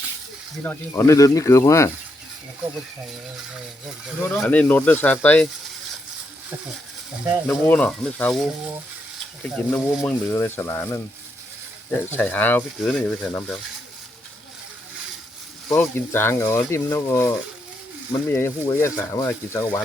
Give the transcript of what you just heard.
อ๋อ นี่เลือดมีเกลือพอ อันนี้โนดเนื้อซาไต เนื้อวัวเนาะ เนื้อซาวัว ไปกินเนื้อวัวเมืองเหนือเลยสลานั่น ใส่หาเอาพริกเกลือนี่ อย่าไปใส่น้ำเดียว เพราะกินจางเอา ติ้มแล้วก็ มันมีไอ้หู้ไอ้ยาสามากินจางหวาน